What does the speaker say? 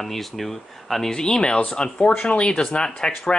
On these emails. Unfortunately, it does not text wrap.